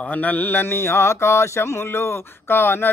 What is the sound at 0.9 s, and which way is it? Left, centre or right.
Speech, left.